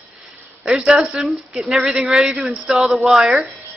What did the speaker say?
There's Dustin getting everything ready to install the wire.